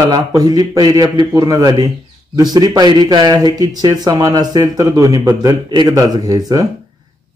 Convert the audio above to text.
पहिली पायरी आपली पूर्ण झाली. दुसरी पायरी काय आहे की छेद समान असेल तर दोन्हीबद्दल एकदाच घ्यायचं.